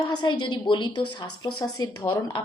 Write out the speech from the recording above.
ভাষায় যদি বলি তো শ্বাস প্রশ্বাসের ধরন।